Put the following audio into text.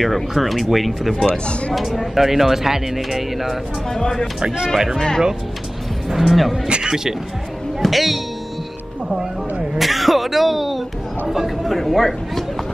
We are currently waiting for the bus. I already know what's happening, nigga, you know. Are you Spider-Man, bro? No. Push it. Hey! Oh no! Fucking put it in work.